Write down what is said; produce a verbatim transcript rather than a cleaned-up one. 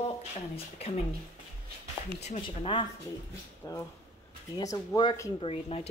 And he's becoming, becoming too much of an athlete, though. He is a working breed, and I do.